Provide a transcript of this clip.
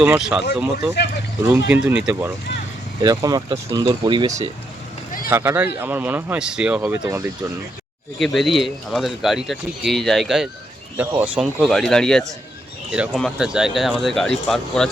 তোমার সাধ্য মতো রুম কিন্তু নিতে পারো। এরকম একটা সুন্দর পরিবেশে থাকাটাই আমার মনে হয় শ্রেয় হবে তোমাদের জন্য। থেকে বেরিয়ে আমাদের গাড়িটা ঠিক এই জায়গায় দেখো, অসংখ্য গাড়ি দাঁড়িয়ে আছে। এরকম একটা জায়গায় আমাদের গাড়ি পার্ক করা।